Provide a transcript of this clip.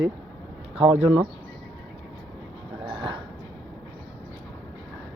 খাওয়ার জন্য।